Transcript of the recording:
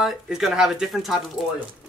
is going to have a different type of oil.